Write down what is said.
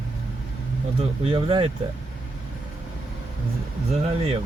От уявляєте, взагалі.